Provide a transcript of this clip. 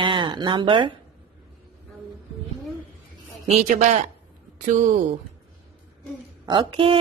Number. Nih coba 2. Oke.